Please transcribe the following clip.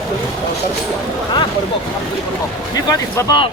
Huh? This one is Berbok.